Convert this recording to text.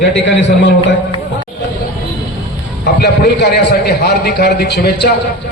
या ठिकाणी सन्मान होत आहे. आपल्या पुढील कार्यासाठी हार्दिक हार्दिक शुभेच्छा.